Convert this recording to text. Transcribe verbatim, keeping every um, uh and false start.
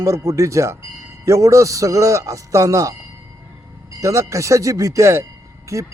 शंभर कोटीच्या एवढं सगळं असताना त्यांना कशाची भीती आहे की?